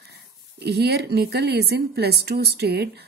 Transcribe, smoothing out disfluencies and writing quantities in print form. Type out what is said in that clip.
Here nickel is in +2 state.